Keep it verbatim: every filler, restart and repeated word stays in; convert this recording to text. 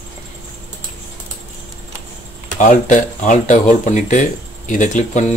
ஆல்ட்டை ஆல்ட்டை hold பண்ணிவிட்டு இதை click பண்ணி.